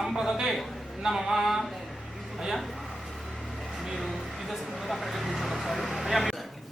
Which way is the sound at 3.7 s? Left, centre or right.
Centre.